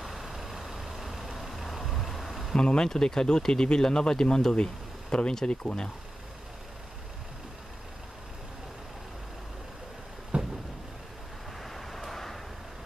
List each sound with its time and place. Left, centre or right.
0.0 s vehicle: centre
2.5 s speech: left
10.3 s a sound: right
11.6 s vehicle: centre